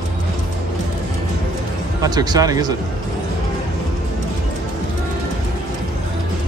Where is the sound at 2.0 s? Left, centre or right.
Centre.